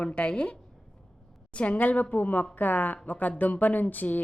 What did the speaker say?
ఉంటాయి. చెంగల్వ పువ్వు మొక్క ఒక దుంప నుంచి